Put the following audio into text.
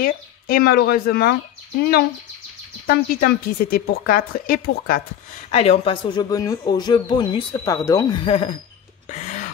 Et malheureusement, non. Tant pis, tant pis, c'était pour 4 et pour 4. Allez, on passe au jeu bonus, pardon.